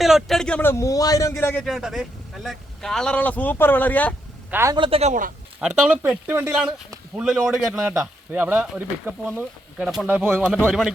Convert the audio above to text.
ഒറ്റയടിക്ക് നമ്മൾ 3000 കിലോ കയറ്റാണ് കേട്ടോ. അതെ, നല്ല കളറുള്ള സൂപ്പർ വിളറിയ കായംകുളത്തേക്കാ പോണ. അടുത്ത നമ്മൾ പെട്ടി വണ്ടിയിലാണ് ഫുള്ള് ലോഡ് കയറ്റണം കേട്ടാ. അവിടെ ഒരു പിക്കപ്പ് വന്ന് കിടപ്പുണ്ടായി പോയി വന്നിട്ട് 1 മണി.